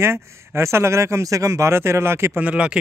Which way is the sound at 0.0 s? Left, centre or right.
Right.